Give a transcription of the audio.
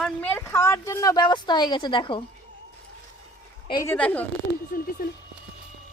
আমার মেয়ের খাওয়ার জন্য ব্যবস্থা হয়ে গেছে, দেখো, এই যে দেখো। পিছনে পিছনে পিছনে।